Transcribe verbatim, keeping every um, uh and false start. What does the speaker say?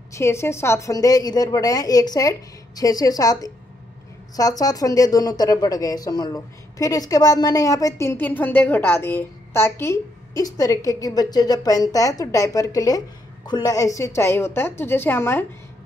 छः से सात फंदे इधर बढ़े हैं एक साइड, छः से सात सात सात फंदे दोनों तरफ बढ़ गए समझ लो। फिर इसके बाद मैंने यहाँ पे तीन तीन फंदे घटा दिए, ताकि इस तरीके के बच्चे जब पहनता है तो डायपर के लिए खुला ऐसे चाहिए होता है। तो जैसे हमारे।